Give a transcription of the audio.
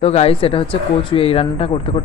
তো গাইস, এটা হচ্ছে কচু। এই রান্নাটা করতে করতে।